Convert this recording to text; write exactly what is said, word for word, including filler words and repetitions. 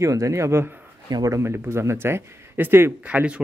के हुन्छ नि, अब यहाँबाट मैले बुझाउन चाहेँ, यस्तै खाली छोड।